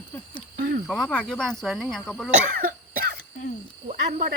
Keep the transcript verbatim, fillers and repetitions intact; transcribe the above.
เขามาพักอยู่บ้านสวนนี่หยังก็บ่รู้ กูอ่านบ่ได้